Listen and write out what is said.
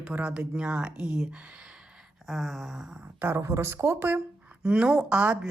Поради дня і тарогороскопи. Ну, а